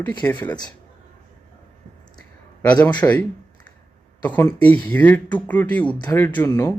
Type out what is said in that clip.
খেয়ে ফেলেছে। রাজামশাই তখন এই হীরের টুকরোটি উদ্ধারের জন্য